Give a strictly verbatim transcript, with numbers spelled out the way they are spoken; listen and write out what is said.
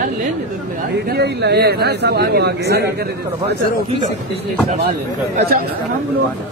Media ही लाए है ना सबको आगे। अच्छा। हम लोग।